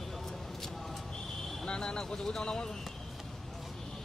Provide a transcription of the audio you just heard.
அண்ணா அண்ணா அண்ணா, கொஞ்சம் கொஞ்சம் அண்ணா.